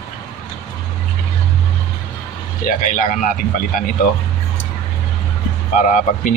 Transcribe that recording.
Kaya kailangan nating palitan ito para pag